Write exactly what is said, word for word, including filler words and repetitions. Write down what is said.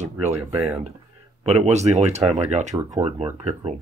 Really a band, but it was the only time I got to record Mark Pickerel.